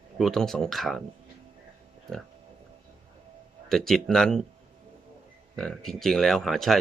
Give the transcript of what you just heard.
รู้ทั้งสังขาร นะ แต่จิตนั้น นะจริงๆแล้วหาใช่